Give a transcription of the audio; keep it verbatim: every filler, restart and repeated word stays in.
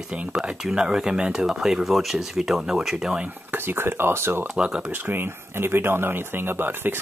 But I do not recommend to play for voltages if you don't know what you're doing, because you could also lock up your screen. And if you don't know anything about fixing